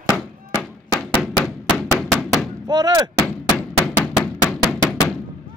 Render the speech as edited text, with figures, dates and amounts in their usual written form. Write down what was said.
Fore!